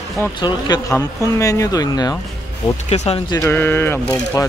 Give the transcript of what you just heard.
저렇게 단품 메뉴도 있네요. 어떻게 사는지를 한번 봐야.